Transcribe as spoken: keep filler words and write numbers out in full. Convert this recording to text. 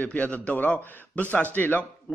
في هذا الدورة. بصح شتيلا.